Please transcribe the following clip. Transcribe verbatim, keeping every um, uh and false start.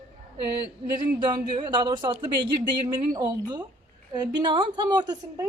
Lerin döndüğü, daha doğrusu atlı beygir değirmenin olduğu e, binanın tam ortasında.